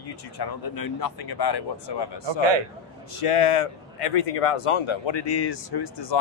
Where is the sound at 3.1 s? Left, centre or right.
Left.